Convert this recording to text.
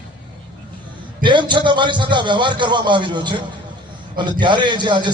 તેમ છતાં મારી સાથે આ વ્યવહાર કરવામાં આવી રહ્યો છે. અને ત્યારે જે આજે